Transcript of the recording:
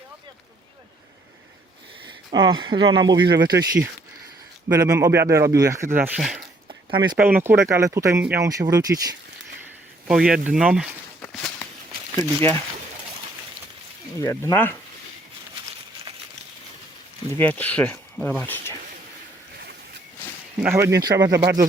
O, żona mówi, że wyczyści. Bylebym obiady robił jak zawsze. Tam jest pełno kurek, ale tutaj miałem się wrócić po jedną czy dwie. Jedna. Dwie, trzy. Zobaczcie. Nawet nie trzeba za bardzo.